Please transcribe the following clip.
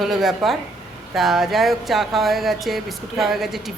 হলো ব্যাপার। তা যাই হোক, চা খাওয়া হয়ে গেছে, বিস্কুট খাওয়া হয়ে গেছে।